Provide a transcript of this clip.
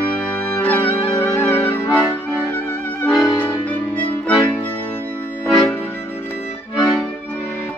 (no speech)